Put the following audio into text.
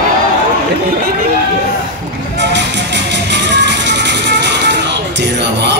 तेरा बाप।